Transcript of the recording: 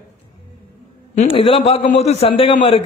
இதெல்லாம் பார்க்கும்போது சந்தேகமா இருக்கு.